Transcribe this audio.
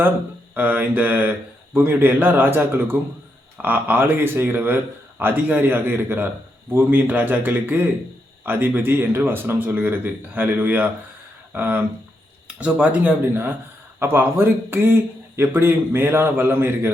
இந்த பூமியுடைய எல்லா ராஜாக்களுக்கும் ஆளுகை செய்கிறவர், அதிகாரியாக இருக்கிறார். பூமியின் ராஜாக்களுக்கு அதிபதி என்று வசனம் சொல்லுகிறது. ஹல்லேலூயா. ஸோ பார்த்தீங்க அப்படின்னா, அப்போ அவருக்கு எப்படி மேலான வல்லமை இருக்கிறது?